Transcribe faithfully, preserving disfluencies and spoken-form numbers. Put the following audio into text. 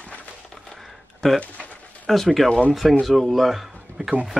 But as we go on, things will uh, become